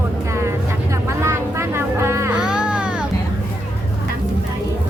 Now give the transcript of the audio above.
ค่ะจากเขื่อนมะลางบ้านเราค่ะ 30 บาท.